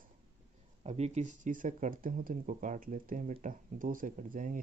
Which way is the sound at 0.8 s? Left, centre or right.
Right.